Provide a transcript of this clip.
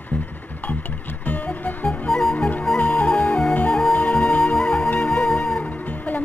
Walang